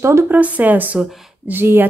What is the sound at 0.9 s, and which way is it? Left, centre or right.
Speech, centre.